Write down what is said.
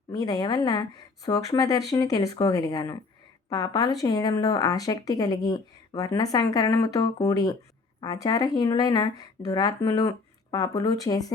మీ దయ వల్ల సూక్ష్మదర్శిని తెలుసుకోగలిగాను. పాపాలు చేయడంలో ఆసక్తి కలిగి వర్ణ సంకరణముతో కూడి ఆచారహీనులైన దురాత్ములు పాపులు చేసే.